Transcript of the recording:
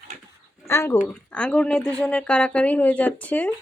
আঙ্গুর। আঙ্গুর নিয়ে দুজনের কাড়াকাড়ি হয়ে যাচ্ছে।